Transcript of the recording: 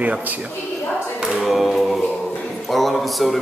რეაქცია? პარლამენტის წევრები.